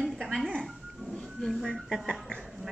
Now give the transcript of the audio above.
Dekat mana? Rumah kakak.